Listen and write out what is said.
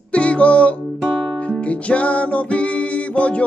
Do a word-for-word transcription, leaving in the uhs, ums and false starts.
Digo que ya no vivo yo.